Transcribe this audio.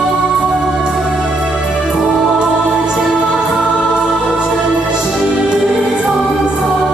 国家号称是匆匆。